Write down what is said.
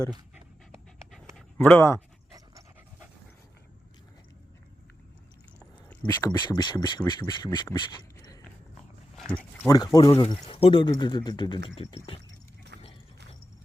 ഇവിടെ വാ. ബിഷ്ക് ബിഷ്ക് ബിഷ്ക് ബിഷ്ക് ബിഷ്ക് ബിഷ്ക് ബിഷ്ക് ബിഷ്ക്. ഓടിക്കോ, ഓടി ഓടി ഓടി ഓടി ഓടി ഓടി ഓടി ഓടി ഓടി ഓടി.